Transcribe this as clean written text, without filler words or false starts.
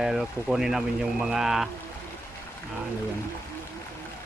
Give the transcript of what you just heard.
Kukunin namin yung mga ano yun.